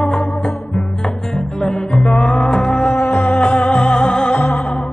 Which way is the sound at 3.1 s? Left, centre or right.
Left.